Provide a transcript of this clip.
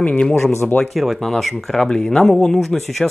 Не можем заблокировать на нашем корабле. И нам его нужно сейчас